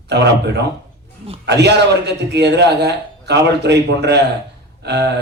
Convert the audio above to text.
தவறாக போயிடும். அதிகார வர்க்கத்துக்கு எதிராக காவல்துறை போன்ற